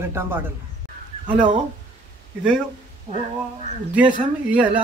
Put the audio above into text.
പുരട്ടാൻ പാടില്ല. ഹലോ, ഇത് ഉദ്ദേശം ഈ ഇല.